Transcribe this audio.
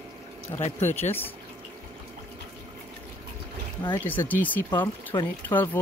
that I purchased. Right, it's a DC pump, 12